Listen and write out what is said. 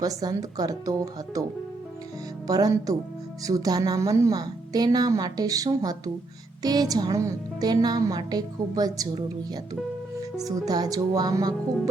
પસંદ કરતો હતો. પરંતુ સુધાના મનમાં તેના માટે શું હતું તે જાણવું તેના માટે ખૂબ જ જરૂરી હતું. સુધા જોવામાં ખૂબ